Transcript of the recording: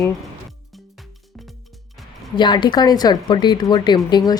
या ठिकाणी चटपटीत व टेम्पटिंग.